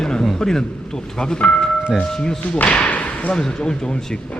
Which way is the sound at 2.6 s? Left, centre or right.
Left.